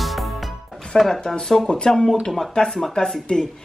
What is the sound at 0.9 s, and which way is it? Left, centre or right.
Speech, left.